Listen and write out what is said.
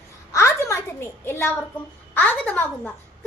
ആദ്യമായി തന്നെ എല്ലാവർക്കും ആഗതമാകുന്ന.